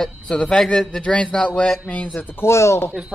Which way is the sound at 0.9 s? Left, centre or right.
Left.